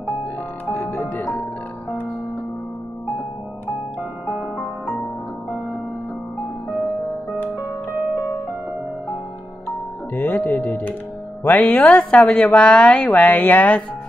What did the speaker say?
Why yes, why yes.